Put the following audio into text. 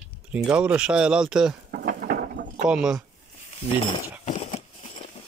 Prin gaură și aia la altă comă vine aici.